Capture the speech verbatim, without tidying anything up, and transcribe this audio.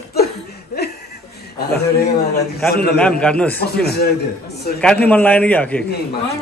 काट्नु त म्याम, काट्नुहोस्। किन काट्ने मन लागेन कि केक?